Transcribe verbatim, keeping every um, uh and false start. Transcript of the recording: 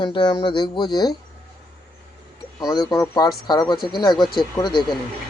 এখানটায় আমরা দেখব যে আমাদের কোনো পার্টস খারাপ আছে কিনা, একবার চেক করে দেখে নিই।